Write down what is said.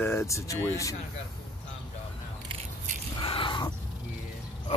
Bad situation. Man, I kinda got a full-time job now. Yeah.